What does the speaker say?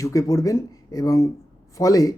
ঝুঁকে পড়বেন এবং ফলে।